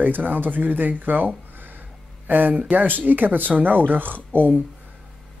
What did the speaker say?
Weten een aantal van jullie denk ik wel. En juist ik heb het zo nodig om